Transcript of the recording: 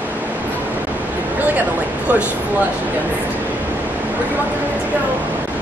You really got to like push flush against where you want the rivet to go.